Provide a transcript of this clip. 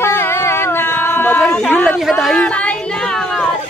मगर भीड़ लगी है दाई।